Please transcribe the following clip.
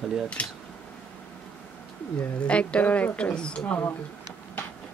खालि actress. Actor or actress.